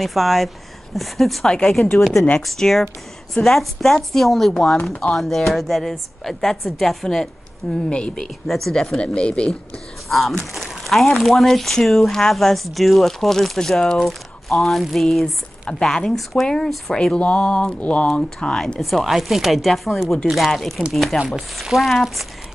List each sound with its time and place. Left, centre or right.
0.0 s speech: centre
7.9 s speech: centre
8.9 s speech: centre
10.0 s speech: centre
18.6 s speech: centre